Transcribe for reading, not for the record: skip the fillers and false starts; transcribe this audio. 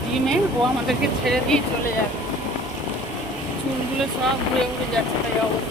জিমে ও আমাদেরকে ছেড়ে দিয়ে চলে যাবে। চুলগুলো সব ঘুরে ঘুরে যাচ্ছে, তাই অবস্থা।